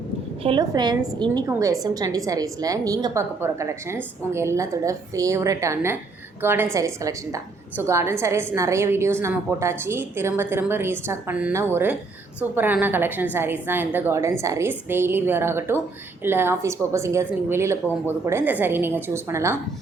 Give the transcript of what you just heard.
Hello friends, இன்றைக்கி உங்கள் SM trendy சாரீஸில் நீங்கள் பார்க்க போகிற கலெக்ஷன்ஸ் உங்கள் எல்லாத்தோட ஃபேவரட்டான கார்டன் சாரீஸ் கலெக்ஷன் தான். ஸோ கார்டன் சாரீஸ் நிறைய வீடியோஸ் நம்ம போட்டாச்சு. திரும்ப திரும்ப ரீஸ்டாக் பண்ண ஒரு சூப்பரான கலெக்ஷன் சாரீஸ் தான் இந்த கார்டன் சாரீஸ். டெய்லி வேர் ஆகட்டும், இல்லை ஆஃபீஸ் பர்பஸ் எங்கேயாச்சும் நீங்கள் வெளியில் போகும்போது கூட இந்த சாரீ நீங்கள் சூஸ் பண்ணலாம்.